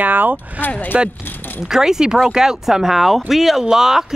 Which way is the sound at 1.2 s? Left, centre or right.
Left.